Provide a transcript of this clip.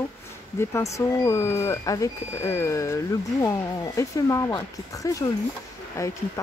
Des pinceaux avec le bout en effet marbre qui est très joli, avec une